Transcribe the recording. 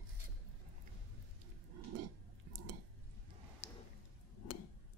Ni, ni, ni.